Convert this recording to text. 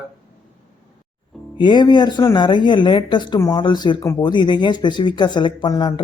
ஏவிஆர்ஸில் நிறைய latest models இருக்கும்போது இதை ஏன் ஸ்பெசிஃபிக்காக செலக்ட் பண்ணலான்ற.